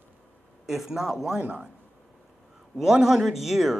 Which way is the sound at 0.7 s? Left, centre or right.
Centre.